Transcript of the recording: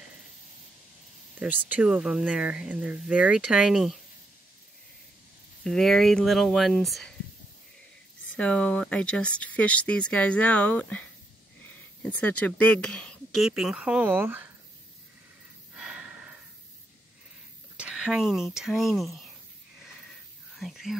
There's two of them there, and they're very tiny. Very little ones. So I just fished these guys out. It's such a big gaping hole. Tiny, tiny. Like they